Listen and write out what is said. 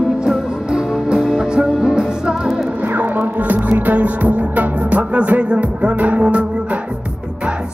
Oma ku susi täis kuuta, aga see on ka nii mu nõuda.